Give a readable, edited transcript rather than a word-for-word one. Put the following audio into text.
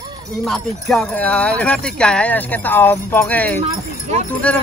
53 kok. Ya, 53 ya wis ketok omponge. Untune.